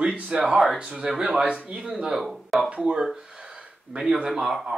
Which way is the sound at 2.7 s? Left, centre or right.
Centre.